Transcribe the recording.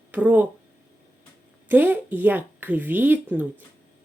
Про те, як квітнуть.